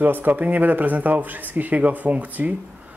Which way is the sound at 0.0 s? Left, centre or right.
Right.